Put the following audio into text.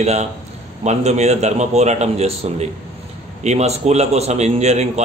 మందు మీద ధర్మ పోరాటం చేస్తుంది. ఈమె స్కూళ్ళ కోసం ఇంజనీరింగ్.